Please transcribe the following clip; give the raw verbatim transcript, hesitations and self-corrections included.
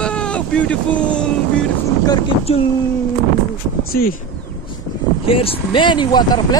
Beautiful, beautiful Karkitchul. See, here's many water.